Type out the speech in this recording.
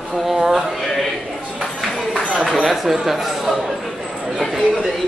4. Okay, that's it. That's okay.